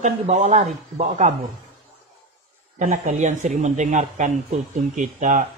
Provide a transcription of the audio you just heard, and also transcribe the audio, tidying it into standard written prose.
Kan dibawa lari, dibawa kabur. Karena kalian sering mendengarkan kultum kita.